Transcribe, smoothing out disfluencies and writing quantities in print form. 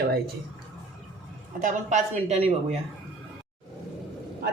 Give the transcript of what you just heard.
ठेवायचे. आता आपण 5 मिनिटांनी बघूया.